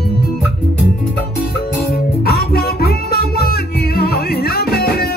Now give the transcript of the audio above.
Agwa bụ mma nwaanyị ya mere.